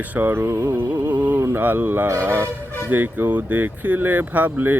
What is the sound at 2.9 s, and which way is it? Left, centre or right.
Speech, right.